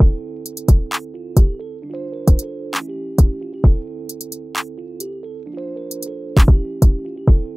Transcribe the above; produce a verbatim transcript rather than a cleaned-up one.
(no speech)